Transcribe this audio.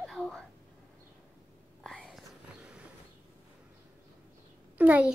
Blau. Nein,